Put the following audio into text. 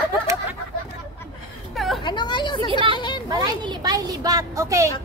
Ano nga yung Sige na, balay ni Libay, Libat. Okay.